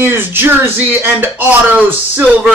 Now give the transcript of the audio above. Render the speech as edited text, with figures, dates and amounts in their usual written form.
Jersey and auto silver.